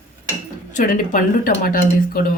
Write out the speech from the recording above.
చూడండి, పండు టమాటాలు తీసుకోవడం.